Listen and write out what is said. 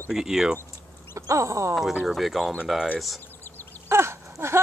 Look at you. Oh. With your big almond eyes.